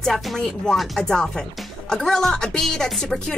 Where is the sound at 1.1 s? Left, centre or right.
Left.